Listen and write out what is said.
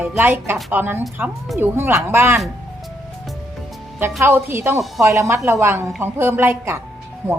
ไล่กัดตอนนั้นค้ำอยู่ข้างหลังบ้าน จะเข้าทีต้องแบบคอยระมัดระวังทองเพิ่มไล่กัดห่วง